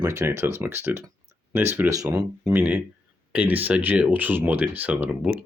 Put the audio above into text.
Makineyi tanıtmak istedim. Nespresso'nun mini Elisa C30 modeli sanırım bu.